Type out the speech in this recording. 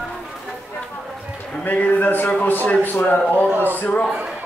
We make it in a circle shape so that all the syrup